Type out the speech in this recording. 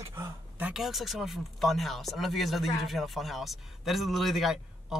That guy looks like someone from Funhaus. I don't know if you guys know the YouTube channel Funhaus. That is literally the guy.